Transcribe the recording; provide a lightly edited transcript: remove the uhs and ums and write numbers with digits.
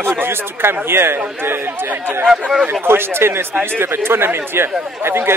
Used to come here and coach tennis. They used to have a tournament here. I think.